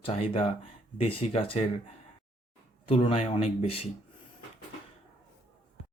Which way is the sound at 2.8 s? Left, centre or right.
Left.